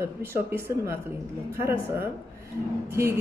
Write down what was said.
Peshob kelsa nima qiling dedilar. Qarasam.